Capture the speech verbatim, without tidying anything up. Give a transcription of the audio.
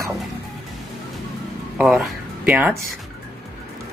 खाओ। और प्याज।